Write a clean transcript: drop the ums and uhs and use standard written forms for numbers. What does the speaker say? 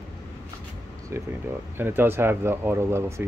See if we can do it. And it does have the auto level feature.